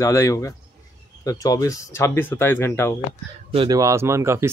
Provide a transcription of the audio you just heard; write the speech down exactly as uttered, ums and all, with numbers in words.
ज़्यादा ही हो गया, तो चौबीस छब्बीस सत्ताईस घंटा हो गया। तो देखो आसमान काफ़ी।